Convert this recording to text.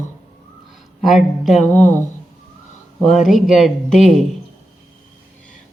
అడ్డము, వరిగడ్డి.